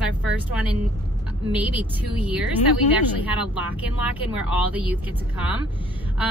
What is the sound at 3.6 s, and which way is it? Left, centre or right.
Speech, centre.